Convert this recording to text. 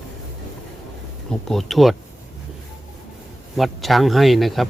หลวงปู่ทวด วัดช้างให้นะครับ